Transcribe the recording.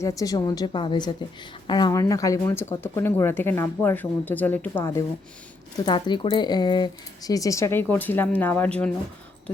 যাচ্ছে সমুদ্রে পা ভেজাতে। আর আমার না খালি মনে হচ্ছে কতক্ষণে ঘোড়া থেকে নামবো আর সমুদ্রের জলে একটু পা দেবো। তো তাড়াতাড়ি করে সেই চেষ্টাটাই করছিলাম নামার জন্য। তো।